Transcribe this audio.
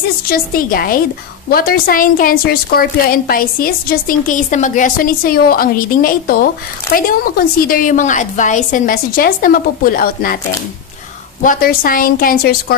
Is just a guide. Water sign, Cancer, Scorpio, and Pisces, just in case na mag-resonate sa'yo ang reading na ito, pwede mo mag-consider yung mga advice and messages na mapupull out natin. Water sign, Cancer, Scorpio,